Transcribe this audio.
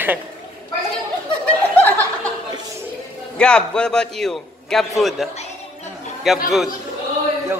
Gab, what about you? Gab food. Gab food. Yo.